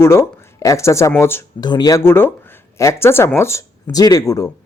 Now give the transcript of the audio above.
গুঁড়ো, 1 চা চামচ ধনিয়া গুঁড়ো, 1 চা চামচ জিরে গুঁড়ো।